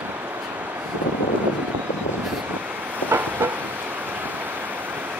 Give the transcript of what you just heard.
(no speech)